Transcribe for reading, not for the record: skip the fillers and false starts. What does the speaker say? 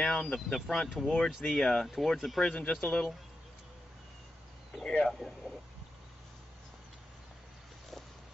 Down the front towards the prison just a little. Yeah.